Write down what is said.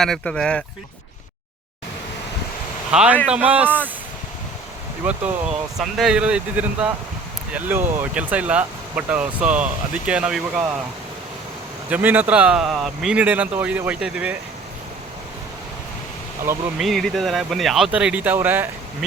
ಇರ್ತದೆ. ಹಾಯ್ ತಮಸ್, ಇವತ್ತು ಸಂಡೇ ಇದ್ದಿದ್ದರಿಂದ ಎಲ್ಲೂ ಕೆಲಸ ಇಲ್ಲ. ಬಟ್ ಸೊ ಅದಕ್ಕೆ ನಾವು ಇವಾಗ ಜಮೀನ್ ಹತ್ರ ಮೀನು ಹಿಡಿಯೋಣ ಅಂತ ಹೋಗ್ತಾ ಇದ್ದೀವಿ. ಅಲ್ಲೊಬ್ರು ಮೀನು ಹಿಡಿತಾ ಇದ್ದಾರೆ. ಬನ್ನಿ, ಯಾವ ಥರ ಹಿಡಿತಾವ್ರೆ.